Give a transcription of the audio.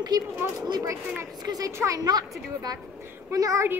People mostly break their neck is because they try not to do a backflip when they're already.